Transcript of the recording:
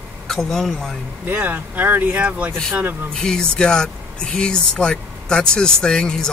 cologne line. Yeah, I already have like a ton of them. He's like, that's his thing. He's